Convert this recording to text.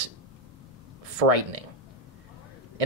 Frightening.